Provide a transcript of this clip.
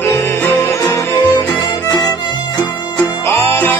Para